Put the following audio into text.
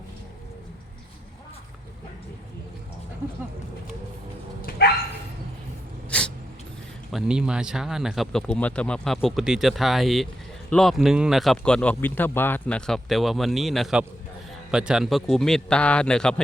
วันนี้มาช้านะครับ กับผมอาตมาภาพปกติจะถ่ายรอบหนึ่งนะครับ ก่อนออกบิณฑบาตนะครับ แต่ว่าวันนี้นะครับ พระอาจารย์พระครูเมตตานะครับ